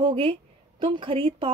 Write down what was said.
तुम खरीद।